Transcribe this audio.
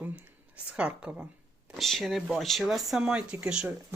З Харкова. Ще не бачила сама, тільки що.